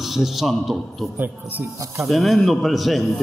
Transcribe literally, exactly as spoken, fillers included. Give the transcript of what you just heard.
sessantotto. Ecco, sì, accade. Tenendo presente